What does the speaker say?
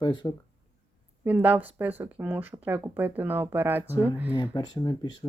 Список. Він дав список йому, що треба купити на операцію. А, ні, перше ми пішли.